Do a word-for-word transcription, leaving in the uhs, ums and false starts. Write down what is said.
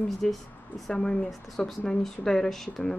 Здесь и самое место. Собственно, они сюда и рассчитаны.